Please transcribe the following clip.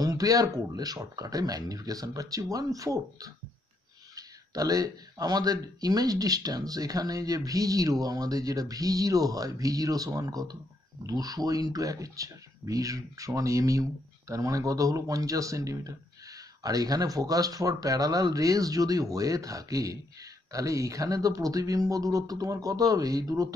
Compare করলে শর্টকাটে magnification পাচ্ছি 1/4। তাহলে আমাদের ইমেজ ডিস্ট্যান্স এখানে যে V0, আমাদের যেটা V0 হয়, V0 সমান কত? 200 ইন্টু 1/4, ভি সমান MU, তার মানে কত হলো? 50 সেন্টিমিটার। আর এখানে focused for parallel raise যদি হয়ে থাকে, তাহলে এখানে তো প্রতিবিম্ব দূরত্ব তোমার কত হবে? এই দূরত্ব।